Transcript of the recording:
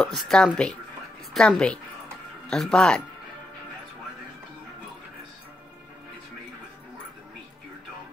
Stumpy. Stumpy. That's bad. That's why there's Blue Wilderness. It's made with more of the meat your dog.